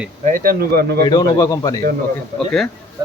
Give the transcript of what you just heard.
ভাই, এটা Nova, Nova. এটাও নোভা কোম্পানি। ওকে।